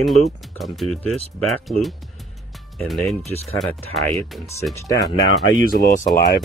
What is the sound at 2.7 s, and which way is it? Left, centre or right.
Speech, centre.